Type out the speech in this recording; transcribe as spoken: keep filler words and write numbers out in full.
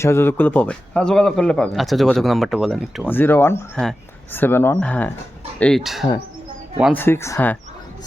যোগাযোগ করলে পাবে? হ্যাঁ, যোগাযোগ করলে পাবে। আচ্ছা, যোগাযোগ নাম্বারটা বলেন একটু। জিরো ওয়ান হ্যাঁ। সেভেন ওয়ান হ্যাঁ। এইট হ্যাঁ। ওয়ান সিক্স হ্যাঁ।